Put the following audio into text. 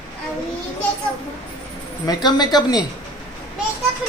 Makeup नहीं। Makeup.